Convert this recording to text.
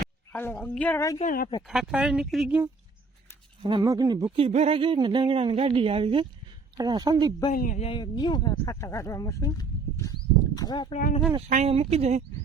હાલો, 11 વાગ્યા ને આપણે ખાતર નીકળી ગયું અને મગની ભૂકી ભરાઈ ગઈ ને ડંગડાની ગાડી આવી ગઈ અને સંદીપભાઈ ગયું છે ખાતર કાઢવા મશીન. હવે આપણે આને છે ને સાંયે મૂકી દઈએ.